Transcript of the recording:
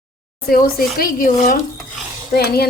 સેવો શેકાઈ ગયો તો એની.